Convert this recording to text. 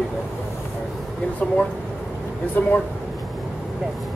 You go. All right. In some more? In some more? No.